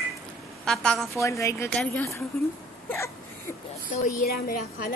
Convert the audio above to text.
पापा का phone ring कर गया था। तो ये रहा मेरा खाना।